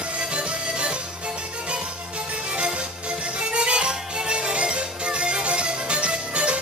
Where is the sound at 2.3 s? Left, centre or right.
Right.